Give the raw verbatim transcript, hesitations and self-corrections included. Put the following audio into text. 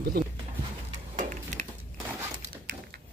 Katong.